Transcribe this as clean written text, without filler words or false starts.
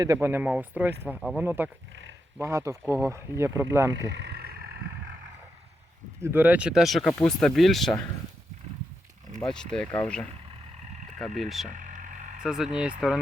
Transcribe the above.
Бо нема устройства, а воно так багато в кого є проблемки. І, до речі, те, що капуста більша, бачите, яка вже така більша. Це з однієї сторони.